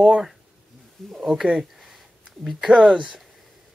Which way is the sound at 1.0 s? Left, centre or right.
Centre.